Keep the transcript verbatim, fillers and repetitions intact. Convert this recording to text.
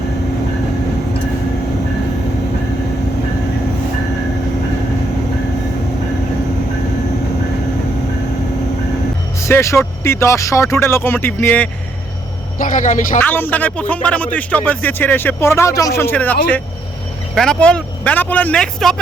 ছেষট্টি দশ শর্ট রুটে লোকোমোটিভ নিয়ে ঢাকাগামী আলমডাঙ্গায় প্রথমবারের মতো স্টপেজ দিয়ে ছেড়ে এসে পোড়াদহ জংশন ছেড়ে যাচ্ছে। Benapole, বেনাপোলের next stoppage.